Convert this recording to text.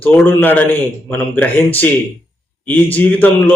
తోడున్నాడని మనం గ్రహించి ఈ జీవితంలో.